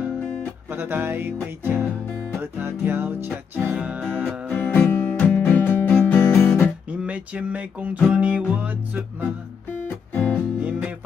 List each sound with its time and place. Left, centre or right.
0.7 s music: right
3.3 s music: right
4.6 s music: left
6.1 s guitar: left
6.9 s speech: right
8.1 s music: right
9.8 s music: left
10.6 s music: right